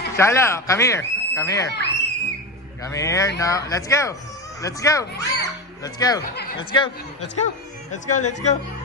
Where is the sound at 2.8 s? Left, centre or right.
Centre.